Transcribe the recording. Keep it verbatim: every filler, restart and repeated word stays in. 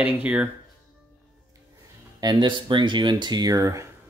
Here, and this brings you into your